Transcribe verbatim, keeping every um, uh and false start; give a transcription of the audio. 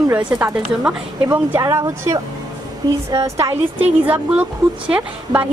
রয়েছে তাদের জন্য। এবং যারা হচ্ছে স্টাইলিস্টিক হিজাবগুলো খুঁজছে বা।